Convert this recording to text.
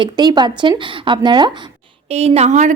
দেখতেই পাচ্ছেন আপনারা এই নাহার।